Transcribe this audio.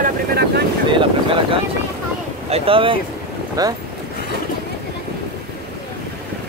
La primera cancha. Sí, la primera cancha. Ahí está, ¿ves? ¿Ves?